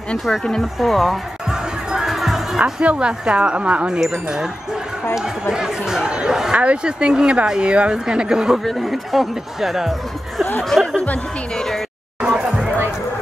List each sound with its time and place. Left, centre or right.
0.2 s speech: centre
1.5 s music: centre
2.6 s speech: centre
5.1 s speech: centre
8.6 s speech: centre
12.2 s a sound: centre